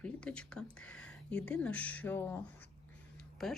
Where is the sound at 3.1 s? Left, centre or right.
Centre.